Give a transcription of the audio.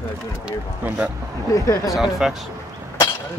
You want that sound effects?